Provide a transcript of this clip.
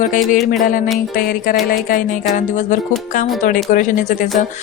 काही वेळ मिळाला नाही तयारी करायलाही काही नाही, कारण दिवसभर खूप काम होतं डेकोरेशन याचं त्याचं.